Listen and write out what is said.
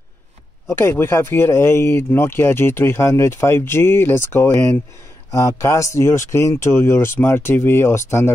Okay, we have here a Nokia G300 5G. Let's go and cast your screen to your smart TV or standard.